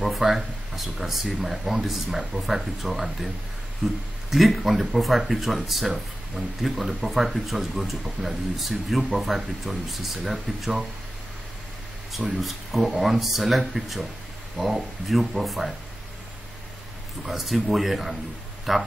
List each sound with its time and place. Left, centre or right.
0.0 s speech: centre
12.4 s speech: centre
15.0 s speech: centre
17.2 s speech: centre